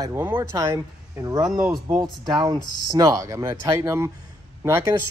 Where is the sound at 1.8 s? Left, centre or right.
Centre.